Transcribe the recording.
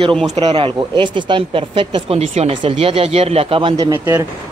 Quiero mostrar algo. Este está en perfectas condiciones. El día de ayer le acaban de meter